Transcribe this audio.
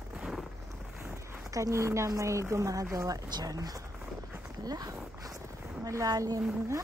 Kanina may gumagawa dyan. Wala. Malalim nga.